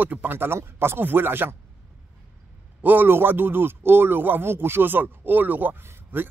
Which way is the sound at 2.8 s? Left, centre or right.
Right.